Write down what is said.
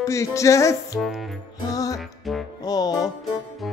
Bitches! Hi. Oh.